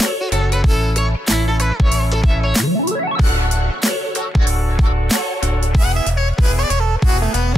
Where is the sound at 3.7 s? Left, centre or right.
Centre.